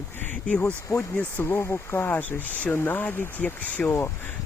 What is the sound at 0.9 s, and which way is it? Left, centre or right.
Speech, left.